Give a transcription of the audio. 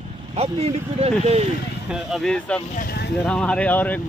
Happy Independence Day. अभी सब इधर हमारे और एक।